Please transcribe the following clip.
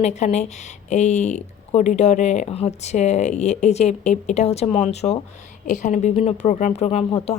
এখানে এই করিডরে হচ্ছে এই যে এটা হচ্ছে মঞ্চ, এখানে বিভিন্ন প্রোগ্রাম হতো।